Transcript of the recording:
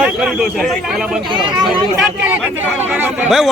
કરી દો સાહેબ, પેલા બંધ કરાવો. ભાઈ.